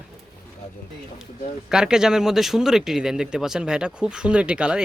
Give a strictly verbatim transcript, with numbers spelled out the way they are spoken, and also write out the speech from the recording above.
কারকে জামের মধ্যে সুন্দর একটি ডিজাইন দেখতে পাচ্ছেন ভাই, এটা খুব সুন্দর একটি কালার।